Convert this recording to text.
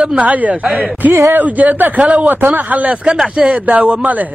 Edebna ha yeesho. Kii hee ujeeddo kale watana xalleeska dhaxshahee daawo ma leh.